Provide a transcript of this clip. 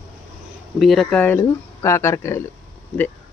బీరకాయలు, కాకరకాయలు ఇదే.